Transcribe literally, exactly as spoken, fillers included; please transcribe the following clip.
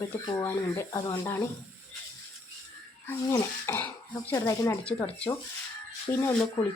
പോകാനുണ്ട്, അതുകൊണ്ടാണ് അങ്ങനെ. അപ്പോൾ ചെറുതായിട്ട് അടിച്ച് തുടച്ചു. പിന്നെ ഒന്ന് കുളി.